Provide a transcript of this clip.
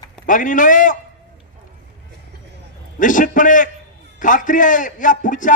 भगिनीनो, निश्चितपणे खात्री आहे या पुढच्या.